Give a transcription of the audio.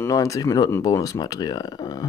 90 Minuten Bonusmaterial.